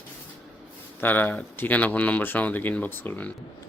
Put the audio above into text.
তারা ঠিকানা, ফোন নম্বর সহ আমাদেরকে ইনবক্স করবেন।